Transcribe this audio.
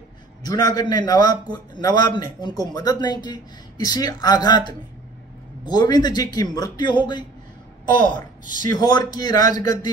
जूनागढ़ ने नवाब ने उनको मदद नहीं की। इसी आघात में गोविंद जी की मृत्यु हो गई और सीहोर की राजगद्दी